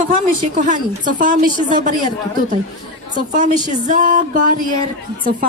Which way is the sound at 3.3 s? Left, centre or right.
Right.